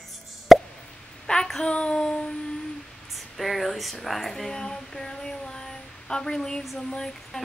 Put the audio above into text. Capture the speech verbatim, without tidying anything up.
Back home. It's barely surviving. Yeah, barely alive. Aubrey leaves in like